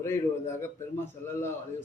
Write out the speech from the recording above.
முறையிடுவதாக பெருமானார் ஸல்லல்லாஹு அலைஹி.